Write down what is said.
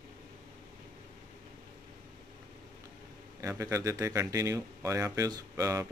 यहाँ पे कर देते हैं कंटिन्यू और यहाँ पे उस।